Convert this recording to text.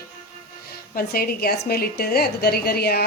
ಒಂದು ಸೈಡಿಗೆ ಗ್ಯಾಸ್ ಮೇಲೆ ಇಟ್ಟಿದ್ರೆ ಅದು ಗರಿ ಗರಿಯಾಗಿ.